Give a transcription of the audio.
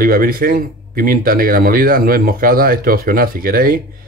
Oliva virgen, pimienta negra molida, nuez moscada, esto es opcional si queréis.